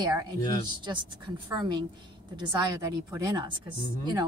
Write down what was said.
And he's just confirming the desire that he put in us, because, you know,